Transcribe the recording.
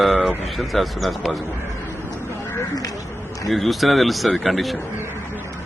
Officials as soon as possible. మీరు చూస్తేనే తెలుస్తుంది కండిషన్.